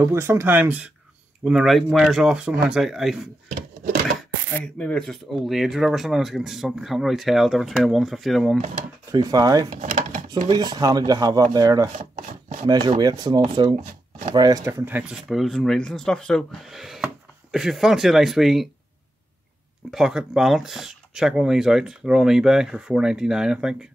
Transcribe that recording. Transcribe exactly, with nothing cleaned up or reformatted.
Because sometimes when the writing wears off, sometimes I, I, I maybe it's just old age or whatever, sometimes I can, some, can't really tell the difference between a one fifty and a one two five. So it'll be just handy to have that there to measure weights and also various different types of spools and reels and stuff. So if you fancy a nice wee pocket balance, check one of these out. They're on eBay for four ninety-nine, I think.